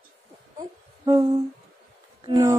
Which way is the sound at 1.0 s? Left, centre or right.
Centre.